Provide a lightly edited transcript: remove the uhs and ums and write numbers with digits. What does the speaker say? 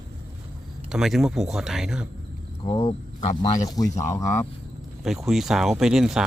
ทำไมถึงมาผูกคอตายนะครับ เขากลับมาจะคุยสาวครับ ไปคุยสาวไปเล่นสาว